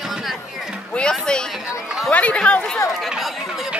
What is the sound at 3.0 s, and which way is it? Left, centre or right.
Speech, centre.